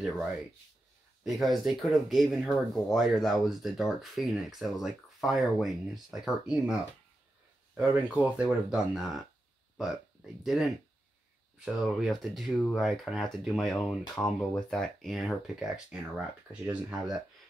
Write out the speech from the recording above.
It right. Because they could have given her a glider that was the Dark Phoenix, that was like fire wings, like her emote. It would have been cool if they would have done that, but they didn't. So we have to do, I kind of have to do my own combo with that and her pickaxe and her wrap because she doesn't have that.